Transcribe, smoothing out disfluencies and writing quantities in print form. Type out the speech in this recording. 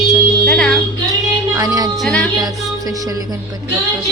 दिवस होता. आणि आजी आहेत आज स्पेशली गणपती बाप्पा.